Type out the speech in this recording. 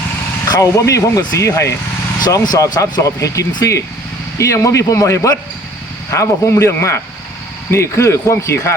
เขาบ่มีผมก็สีให้สองสอบสามสอบให้กินฟรีอีหยังบ่มีผมบ่ให้เบิด หาว่าผมเรื่องมาก นี่คือความขี้ข้าน